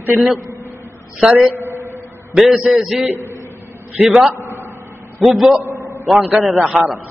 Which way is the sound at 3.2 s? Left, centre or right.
Left.